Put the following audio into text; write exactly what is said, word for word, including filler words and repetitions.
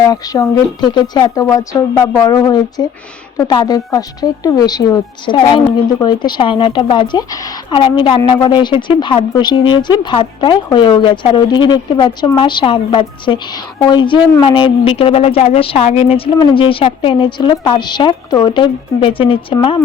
একসঙ্গে থেকেছে এত বছর বা বড় হয়েছে, তো তাদের কষ্ট একটু বেশি হচ্ছে। তাই কিন্তু করিতে সাড়ে নটা বাজে, আর আমি রান্নাঘরে এসেছি, ভাত বসিয়ে দিয়েছি, ভাত প্রায় হয়েও গেছে। আর ওইদিকে দেখতে পাচ্ছ মা শাক বাচ্ছে। ওই যে মানে বিকেলবেলা যা যা শাক এনেছিল, মানে যেই শাকটা এনেছিল পাট শাক, তো ওইটাই বেছে নিচ্ছে মা।